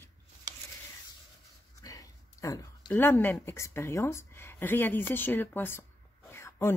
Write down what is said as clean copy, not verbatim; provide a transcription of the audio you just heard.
Alors, la même expérience réalisée chez le poisson. On